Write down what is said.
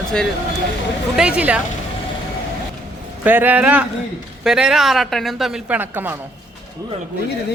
ശരി, ഫുഡ് കഴിച്ചില്ല. പെരേര ആറാട്ടനും തമ്മിൽ പിണക്കമാണോ?